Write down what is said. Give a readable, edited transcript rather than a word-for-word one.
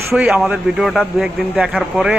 অবশ্যই আমাদের ভিডিওটা দু একদিন দেখার পরে।